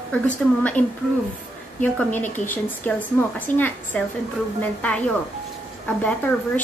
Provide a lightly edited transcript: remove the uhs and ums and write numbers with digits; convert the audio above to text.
Or gusto mong ma-improve yung communication skills mo. Kasi nga, self-improvement tayo. A better version.